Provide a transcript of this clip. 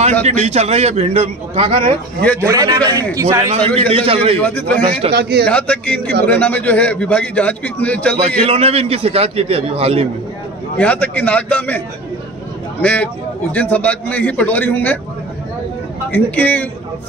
इनकी डी चल रही है भिंड कहाँ का रहे? ये जहाँ भी रहे हैं, मुरैना में इनकी डी चल रही है। विवादित रहे हैं। यहाँ तक कि इनकी मुरैना में जो है विभागीय जांच भी चल रही है। वकीलों ने भी इनकी शिकायत की थी अभी हाल ही में। यहाँ तक कि नागदा में, मैं उज्जैन संभाग में ही पटवारी हूँ मैं, इनकी